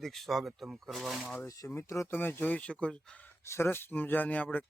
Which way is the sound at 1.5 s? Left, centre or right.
Left.